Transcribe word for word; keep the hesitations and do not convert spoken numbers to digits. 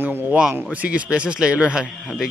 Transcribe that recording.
ꯋꯥꯡ ꯁꯤꯒꯤ ꯁ꯭ꯄꯦꯁꯦꯁ ꯂꯩ ꯂꯣꯏ ꯍꯥꯏ ꯑꯗꯒꯤ।